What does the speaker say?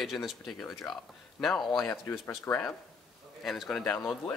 In this particular job. Now all I have to do is press grab, and it's going to download the list.